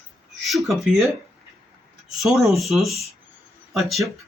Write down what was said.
Şu kapıyı sorunsuz açıp.